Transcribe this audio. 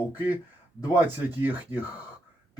20 їхніх.